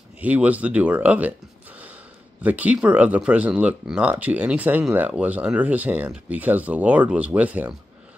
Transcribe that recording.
He was the doer of it. The keeper of the prison looked not to anything that was under his hand, because the Lord was with him.